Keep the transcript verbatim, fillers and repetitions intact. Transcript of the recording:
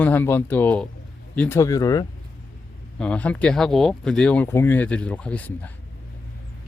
한번 또 인터뷰를 어, 함께 하고 그 내용을 공유해 드리도록 하겠습니다.